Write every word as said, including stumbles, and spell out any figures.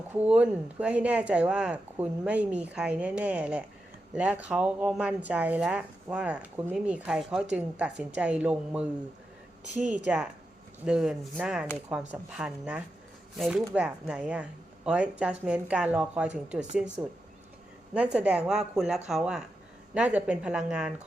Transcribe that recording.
คุณเพื่อให้แน่ใจว่าคุณไม่มีใครแน่ ๆ แหละ และเขาก็มั่นใจแล้วว่าคุณไม่มีใครเขาจึงตัดสินใจลงมือ ที่จะเดินหน้าในความสัมพันธ์นะ ในรูปแบบไหนอะ่ะโอ้ย judgment การรอคอยถึงจุดสิ้นสุด นั่นแสดงว่าคุณและเขาอะ่ะ น่าจะเป็นพลังงาน